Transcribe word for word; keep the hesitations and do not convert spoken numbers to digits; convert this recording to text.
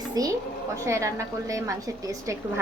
কষায় রান্না করলে মাংসের টেস্টটা একটু ভালো।